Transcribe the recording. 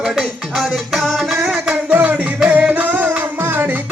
அதுக்கான கண்கோடி வேணும் அம்மாடி.